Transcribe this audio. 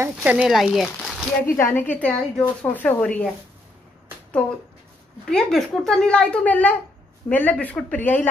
चने लाई है। प्रिया की जाने की तैयारी जोर शोर से हो रही है। तो प्रिया बिस्कुट तो नहीं लाई तू मेरे लिए? मेरे लिए बिस्कुट प्रिया ही।